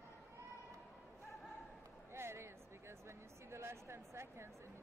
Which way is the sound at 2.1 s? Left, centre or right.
Right.